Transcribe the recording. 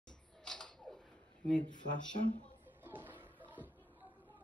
Need flasher.